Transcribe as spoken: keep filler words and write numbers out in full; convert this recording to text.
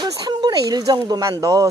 삼분의 일 정도만 넣어.